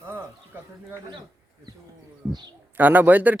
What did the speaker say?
अण्णा, बैल तरी.